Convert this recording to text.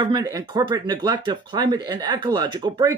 Government and corporate neglect of climate and ecological breakdown.